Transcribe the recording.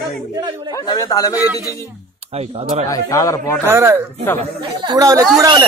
ചൂടാവില്ല ചൂടാവില്ല.